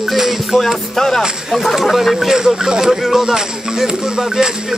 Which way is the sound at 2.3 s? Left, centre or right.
Centre.